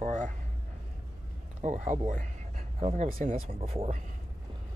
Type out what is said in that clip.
Oh, Hellboy. I don't think I've seen this one before.